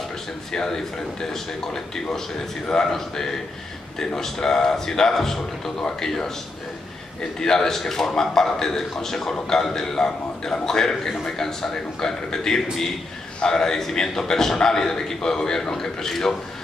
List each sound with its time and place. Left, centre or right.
0.5 s a man's voice: centre
2.7 s a man's voice: centre
7.3 s a man's voice: centre